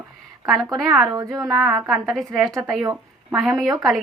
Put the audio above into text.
కనుకనే ఆ రోజు నాకంతటి శ్రేష్టతయు మహిమయు కలిగి.